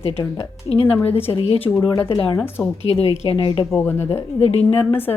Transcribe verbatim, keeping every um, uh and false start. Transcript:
എടുത്തിട്ടുണ്ട്. ഇനി നമ്മളിത് ചെറിയ ചൂടുവെള്ളത്തിലാണ് സോക്ക് ചെയ്ത് വെക്കാനായിട്ട് പോകുന്നത്. ഇത് ഡിന്നറിന്.